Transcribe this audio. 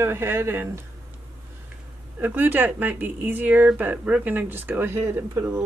Go ahead and a glue dot might be easier, but we're going to just go ahead and put a little